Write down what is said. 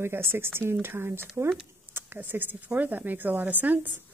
We got 16 times 4, got 64, that makes a lot of sense.